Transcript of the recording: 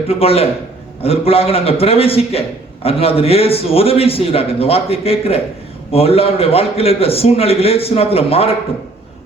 பெற்றுக்கொள்ள, அதற்குள்ளாக நாங்கள் பிரவேசிக்க அதனால இயேசு உதவி செய்கிறாங்க. இந்த வார்த்தையை கேட்கிற எல்லாருடைய வாழ்க்கையில் இருக்கிற சூழ்நிலைகளே இயேசுநாமத்துல மாறட்டும்.